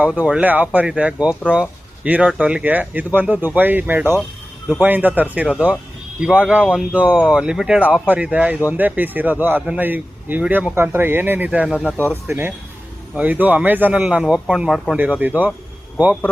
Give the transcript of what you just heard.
ಹೌದು, ಒಳ್ಳೆ ಆಫರ್ ಇದೆ ಗೋಪ್ರೋ ಹೀರೋ 12ಗೆ. ಇದು ಬಂದು ದುಬೈ ಮೇಡು, ದುಬೈಯಿಂದ ತರಿಸಿರೋದು. ಇವಾಗ ಒಂದು ಲಿಮಿಟೆಡ್ ಆಫರ್ ಇದೆ. ಇದು ಒಂದೇ ಪೀಸ್ ಇರೋದು. ಅದನ್ನು ಈ ವಿಡಿಯೋ ಮುಖಾಂತರ ಏನೇನಿದೆ ಅನ್ನೋದನ್ನ ತೋರಿಸ್ತೀನಿ. ಇದು ಅಮೆಜಾನ್ನಲ್ಲಿ ನಾನು ಓಪನ್ ಮಾಡ್ಕೊಂಡಿರೋದು. ಇದು ಗೋಪ್ರೋ.